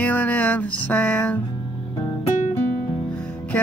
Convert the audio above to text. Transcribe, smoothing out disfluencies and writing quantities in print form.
Kneeling in the sand.